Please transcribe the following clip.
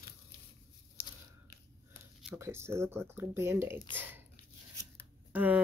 Okay, so they look like little Band-Aids.